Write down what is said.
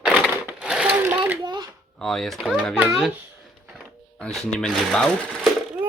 O, jest koń na wieży. On się nie będzie bał.